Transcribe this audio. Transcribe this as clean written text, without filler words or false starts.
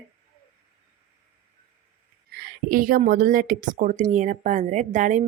ಈಗ ಮೊದಲನೇ ಟಿಪ್ಸ್ ಕೊಡ್ತೀನಿ. ಏನಪ್ಪ ಅಂದರೆ, ದಾಳಿಂಬೆ.